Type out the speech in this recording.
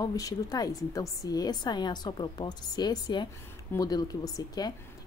O vestido Thaís. Então, se essa é a sua proposta, se esse é o modelo que você quer,